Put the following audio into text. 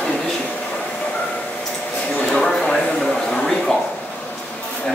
The issue. It was the referendum and it was the recall. And